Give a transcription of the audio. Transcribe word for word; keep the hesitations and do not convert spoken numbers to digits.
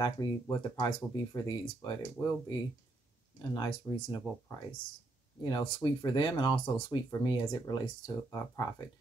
Exactly what the price will be for these, but it will be a nice, reasonable price. You know, sweet for them and also sweet for me as it relates to uh, profit.